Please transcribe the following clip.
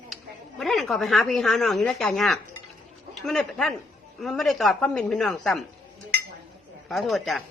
ไม่ได้ขอไปหาพี่หาน้องอยู่นะจ้ายาก ไม่ได้ท่านมันไม่ได้ตอบคอมเมนต์พี่น้องซ้ำ ขอโทษจ้ะ